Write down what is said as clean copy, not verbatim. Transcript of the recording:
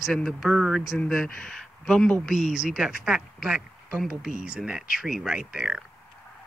And the birds and the bumblebees. You got fat black bumblebees in that tree right there.